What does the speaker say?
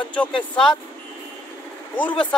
सरपंचों के साथ पूर्व।